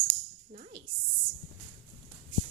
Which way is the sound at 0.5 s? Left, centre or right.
Right.